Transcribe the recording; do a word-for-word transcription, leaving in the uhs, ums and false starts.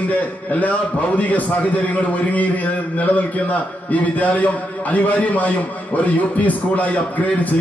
എല്ലാ ഭൗതിക സാഹചര്യങ്ങളും ഒരുങ്ങി നിലനിൽക്കുന്ന ഈ വിദ്യാലയം അനിവാര്യമായും ഒരു യു പി സ്കൂളായി അപ്ഗ്രേഡ്.